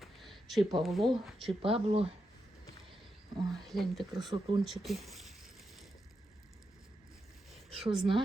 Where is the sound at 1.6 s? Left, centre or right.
Right.